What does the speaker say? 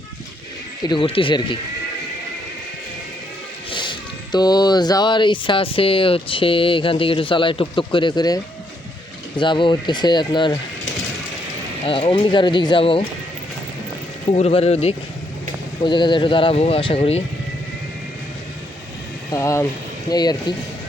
একটু ঘুরতেছি আর কি। তো যাওয়ার ইচ্ছা আছে হচ্ছে এখান থেকে একটু চালাই টুকটুক করে করে যাব, হতেছে আপনার অম্বিকার ওদিক যাব, পুকুর পাড়ের ওদিক, ওই জায়গায় একটু দাঁড়াবো আশা করি। এই আর কি।